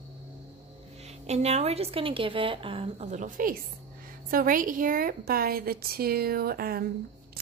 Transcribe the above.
And now we're just going to give it a little face. So right here by the two